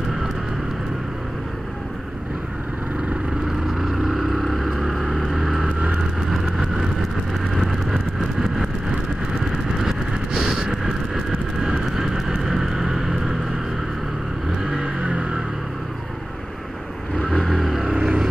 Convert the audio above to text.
(no speech)